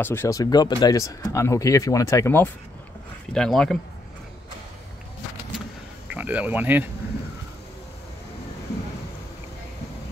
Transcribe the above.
Castle shelves we've got, but they just unhook here if you want to take them off, if you don't like them. Try and do that with one hand.